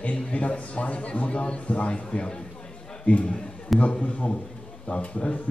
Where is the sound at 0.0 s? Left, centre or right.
Left.